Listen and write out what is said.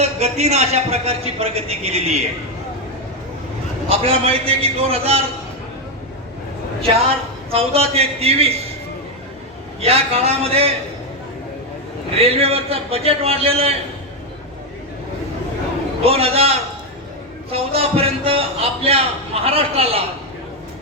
गतीनं अशा प्रकारची प्रगती केलेली आहे. आपल्याला माहिती आहे की 2004 14 ते 23 या काळामध्ये रेल्वेवरचं बजेट वाढलेलं आहे. 2014 पर्यंत आपल्या महाराष्ट्राला.